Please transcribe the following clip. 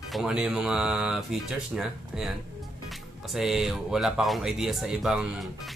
Kung ano yung mga features niya. Ayan. Kasi wala pa akong idea sa ibang